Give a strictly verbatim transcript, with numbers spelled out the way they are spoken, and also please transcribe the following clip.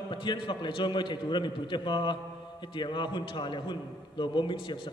Pathian fak leh chawimawi thei tura mipuite hmaa hetianga hun tha leh hun lawmawm min siam sak.